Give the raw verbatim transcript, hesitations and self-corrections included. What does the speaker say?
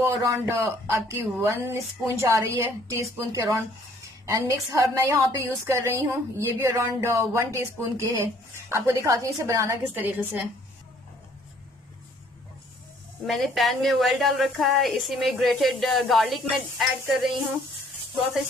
Around आपकी one spoon जा रही है, टी स्पून के around. And mix herb मैं यहाँ पे यूज कर रही हूँ, ये भी around one teaspoon के है। आपको दिखाती हूँ इसे बनाना किस तरीके से है। मैंने पैन में ऑयल डाल रखा है, इसी में ग्रेटेड गार्लिक मैं ऐड कर रही हूँ। थोड़ा सा।